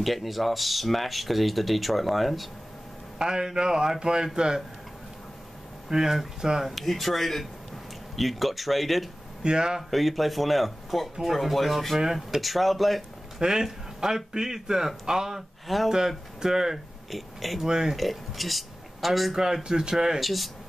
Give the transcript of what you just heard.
Getting his ass smashed because he's the Detroit Lions. I know. I played the time. He traded. You got traded? Yeah. Who you play for now? Portland Trail Blazers. The Trailblazers? Hey, I beat them on How? The third way. It just I regret to trade. Just.